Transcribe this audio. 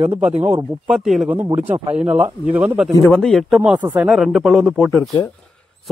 வந்து பார்த்தீங்கன்னா ஒரு 37க்கு வந்து முடிச்சேன் ஃபைனலாக. இது வந்து பார்த்தீங்கன்னா இது வந்து 8 மாதம் சைனா 2 பல்லு வந்து போட்டுருக்கு.